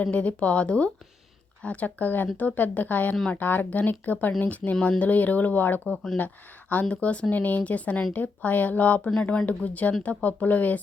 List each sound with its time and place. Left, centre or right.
0.0 s speech: centre
5.9 s speech: centre
6.1 s speech: left